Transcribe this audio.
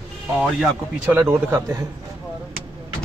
और ये आपको पीछे वाला डोर दिखाते हैं।